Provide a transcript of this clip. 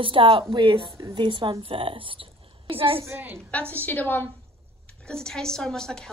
Start with this one first. That's a shitter one because it tastes so much like hell.